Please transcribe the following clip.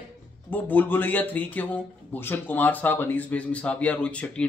वो भूल भुलैया 3 के हों, भूषण कुमार साहब, अनीस बेज़मी साहब या रोहित शेट्टी।